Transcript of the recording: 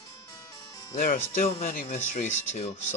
There are still many mysteries to solve.